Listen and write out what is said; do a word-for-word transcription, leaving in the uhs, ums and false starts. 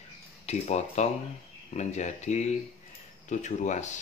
Dipotong menjadi tujuh ruas.